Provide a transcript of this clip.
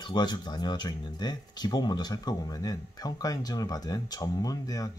두 가지로 나뉘어져 있는데 기본 먼저 살펴보면은 평가 인증을 받은 전문대학.